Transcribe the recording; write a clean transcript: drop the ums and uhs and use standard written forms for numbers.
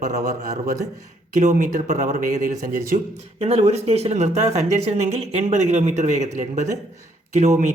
Per hour, 60 kilometre per hour വേഗതയിൽ സഞ്ചരിച്ചു. എന്നാൽ ഒരു സ്റ്റേഷനിൽ നിർത്താതെ സഞ്ചരിച്ചിരുന്നെങ്കിൽ 80 കിലോമീറ്റർ വേഗത്തിൽ, 80 കിലോമീറ്റർ.